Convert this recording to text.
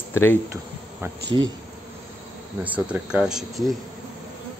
Estreito aqui, nessa outra caixa aqui.